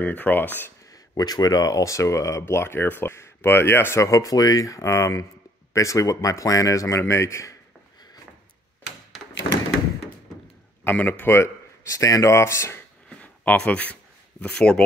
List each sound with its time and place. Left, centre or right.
0.0 s speech: left
1.1 s speech: left
4.0 s speech: left
11.0 s speech: left
13.2 s speech: centre